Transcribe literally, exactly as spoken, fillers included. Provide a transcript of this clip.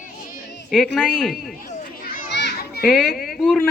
एक नाही, एक पूर्ण.